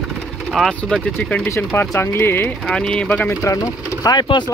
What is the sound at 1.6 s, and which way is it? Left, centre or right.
Speech, left.